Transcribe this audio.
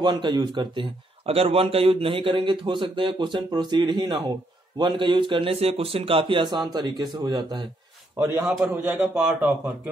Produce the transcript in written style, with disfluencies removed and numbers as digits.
One का use करते हैं। अगर वन का यूज नहीं करेंगे तो हो सकता है क्वेश्चन प्रोसीड ही ना हो। वन का यूज करने से क्वेश्चन काफी आसान तरीके से हो जाता है। और यहाँ पर हो जाएगा part of her.